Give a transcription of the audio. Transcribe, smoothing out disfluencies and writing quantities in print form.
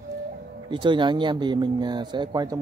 Đi chơi nhà anh em thì mình sẽ quay cho.